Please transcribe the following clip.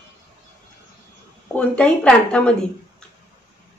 कोणत्याही प्रांतामध्ये.